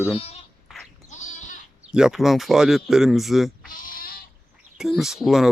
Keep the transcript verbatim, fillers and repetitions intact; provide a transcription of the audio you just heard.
Yapılan faaliyetlerimizi temiz kullanalım.